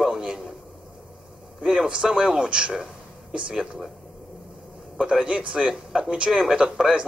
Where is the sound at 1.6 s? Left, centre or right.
Centre.